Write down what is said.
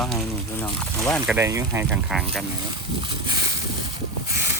ไฮ่นี่พี่น้อง เมื่อวานก็ได้อยู่ไฮ่ข้างๆ กันนี่